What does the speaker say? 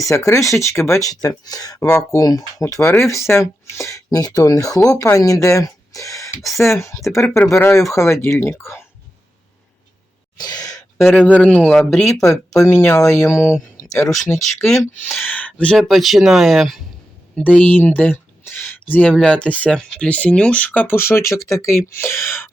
Кришечки, бачите, вакуум утворився, ніхто не хлопа ніде. Все, тепер прибираю в холодильник. Перевернула брі, поміняла йому рушнички. Вже починає де-інде з'являтися плесенюшка, пушочок такий.